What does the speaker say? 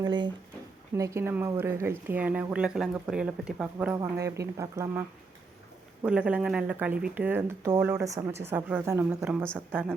இன்றைக்கி நம்ம ஒரு ஹெல்த்தியான உருளைக்கிழங்கு பொரியலை பற்றி பார்க்க போகிறோம். வாங்க எப்படின்னு பார்க்கலாமா? உருளைக்கிழங்கு நல்லா கழுவிட்டு அந்த தோலோடு சமைச்சு சாப்பிட்றது தான் நம்மளுக்கு ரொம்ப சத்தானது.